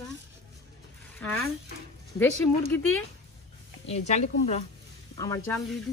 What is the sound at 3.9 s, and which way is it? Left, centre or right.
Speech, centre.